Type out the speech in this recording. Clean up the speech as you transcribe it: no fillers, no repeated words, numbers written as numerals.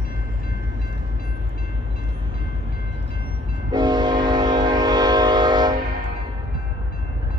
(no speech)